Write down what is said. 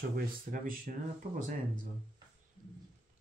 Questo, capisci? Non ha proprio senso.